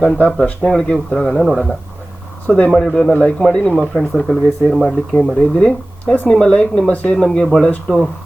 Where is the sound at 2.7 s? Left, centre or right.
Centre.